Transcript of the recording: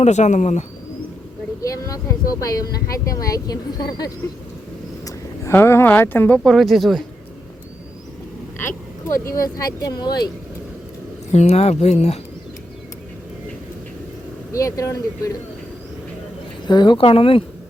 સાનો મનો. ઘડીક એમ ન થાય સોપાઈ એમને હાથેમાં આખી ન કરવા. હવે હું હાથે બપોર સુધી જ હોય. આખો દિવસ હાથેમ હોય. ના ભાઈ ના. 2-3 દી પડ્યો. હવે હુકાણો નહીં.